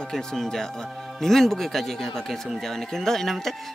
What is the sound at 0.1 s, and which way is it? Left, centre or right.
Speech, centre.